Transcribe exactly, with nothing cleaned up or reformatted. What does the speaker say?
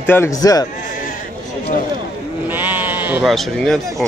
تاع الكزار أربعة وعشرين ألف.